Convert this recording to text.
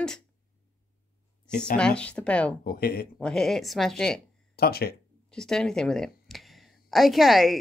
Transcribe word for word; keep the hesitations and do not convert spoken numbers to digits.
Hit that smash the bell. Or hit it. Or hit it, smash it. Touch it. Just do anything with it. Okay.